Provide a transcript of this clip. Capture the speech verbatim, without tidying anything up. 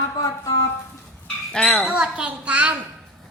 ปอดตอบ อ้าว โดดแข่งกัน